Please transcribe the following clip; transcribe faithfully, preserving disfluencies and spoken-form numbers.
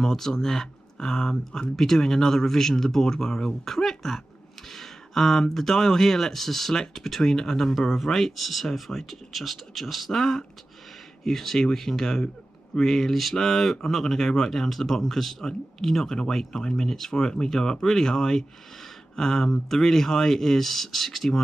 Mods on there. Um, I'll be doing another revision of the board where I will correct that. Um, the dial here lets us select between a number of rates. So if I just adjust that, you can see we can go really slow. I'm not gonna go right down to the bottom 'cause you're not gonna wait nine minutes for it. We go up really high. Um, the really high is sixty-one.